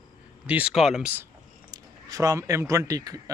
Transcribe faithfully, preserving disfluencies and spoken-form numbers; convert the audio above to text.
These columns from M twenty.